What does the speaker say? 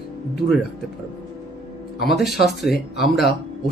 দূরে রাখতে পারব। আমাদের শাস্ত্রে আমরা